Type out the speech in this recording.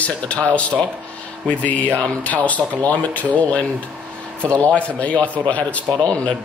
Set the tailstock with the tailstock alignment tool, and for the life of me, I thought I had it spot on.